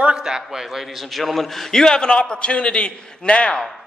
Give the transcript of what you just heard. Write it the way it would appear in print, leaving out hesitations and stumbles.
Work that way, ladies and gentlemen. You have an opportunity now.